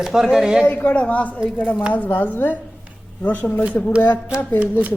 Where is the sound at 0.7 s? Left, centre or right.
Left.